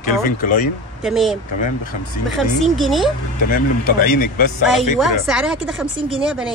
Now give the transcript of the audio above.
كالفن كلاين. تمام. تمام، ب 50 ب 50 جنيه. تمام، لمتابعينك بس على فكرة. أيوه سعرها كده 50 جنيه يا بنات.